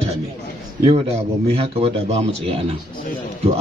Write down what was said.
Mutane yau da ba mu yi haka ba, da ba mu tsaye a nan. To.